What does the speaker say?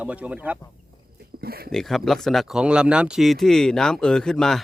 เรามาชมกันครับ นี่ครับลักษณะของลำน้ำชีที่น้ำเอ่อขึ้นมา